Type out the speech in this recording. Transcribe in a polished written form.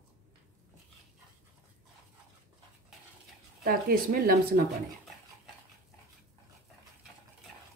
ताकि इसमें लम्स ना पड़े।